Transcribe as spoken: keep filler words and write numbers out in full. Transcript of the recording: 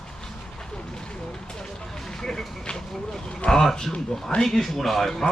아, 지금 너 많이 계시구나.